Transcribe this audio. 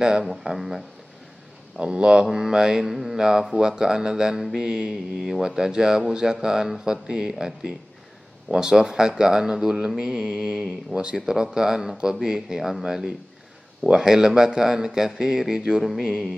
محمد. اللهم إن عفوك عن ذنبي وتجاوزك عن خطيئتي وصفحك عن ظلمي وسترك عن قبيح عملي وحلمك عن كثير جرمي.